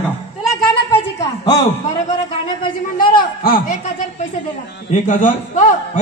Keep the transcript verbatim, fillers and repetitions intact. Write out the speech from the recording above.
तुला गाणं पाहिजे का? हो. बरं बरं, गाणं पाहिजे म्हणलं. हा. एक हजार पैसे दिला. एक हजार? हो.